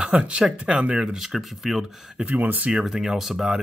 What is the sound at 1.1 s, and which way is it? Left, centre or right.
Speech, centre.